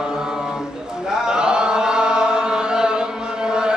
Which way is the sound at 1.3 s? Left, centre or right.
Right.